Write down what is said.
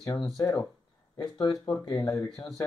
0. Esto es porque en la dirección 0